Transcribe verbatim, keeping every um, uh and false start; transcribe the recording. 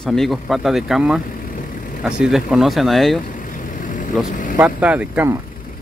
Amigos pata de cama, así les conocen a ellos, los pata de cama.